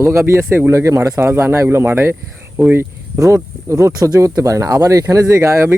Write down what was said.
গাভী আছে এগুলোকে মাঠে ছাড়া যায় না, এগুলো মাঠে ওই রোদ সহ্য করতে পারে না। আবার এখানে যে গাভী।